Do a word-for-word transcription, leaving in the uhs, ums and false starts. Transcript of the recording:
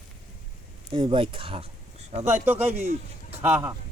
এই ভাই খা, সাদাই তো খাবি, খা।